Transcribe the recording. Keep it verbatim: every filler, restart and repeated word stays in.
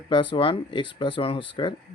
Plus one x plus one whole square.